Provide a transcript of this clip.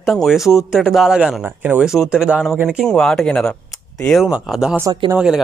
නැත්තම් ඔය සූත්‍රයට දාලා ගණන. කියන්නේ ඔය සූත්‍රයට දානවා කෙනකින් ඔයාට කියන අර තේරුමක් අදහසක් එනවා කියලා.